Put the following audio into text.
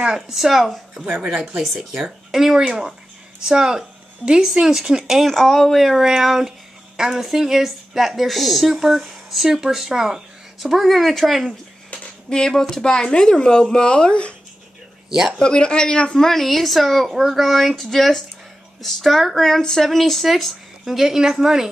So where would I place it here? Anywhere you want. So these things can aim all the way around, and the thing is that they're super, super strong. So we're going to try and be able to buy another Mob Mauler. Yep. But we don't have enough money, so we're going to just start round 76 and get enough money.